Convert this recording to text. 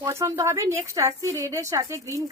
পছন্দ হবে। নেক্সট আসছি রেডের সাথে গ্রিন।